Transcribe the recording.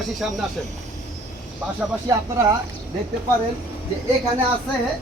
সামনে আসেন। পাশাপাশি আপনারা দেখতে পারেন যে এখানে আছে।